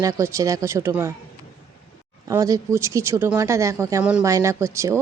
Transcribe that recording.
করছে দেখো ছোটো মা, আমাদের পুচকি ছোটো মাটা দেখো কেমন বায়না করছে। ও।